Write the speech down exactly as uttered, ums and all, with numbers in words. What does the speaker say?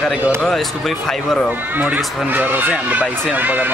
गरेर यसको पनि फाइबर मोडिफिकेसन गरेर चाहिँ हामीले बाइक चाहिँ अब बजारमा।